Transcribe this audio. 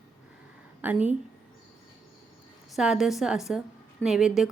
आणि साधंसं असं नैवेद्य.